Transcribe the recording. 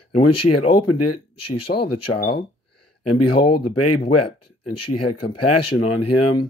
And when she had opened it, she saw the child, and behold, the babe wept, and she had compassion on him.